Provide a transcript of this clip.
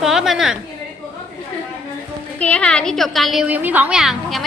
ซอสมันอ่ะ โอเคค่ะ นี่จบการรีวิวมีสองอย่างยังไม่